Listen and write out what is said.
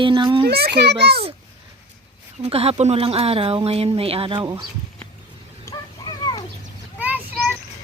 Ng school bus. Kung kahapon walang araw, ngayon may araw, oh.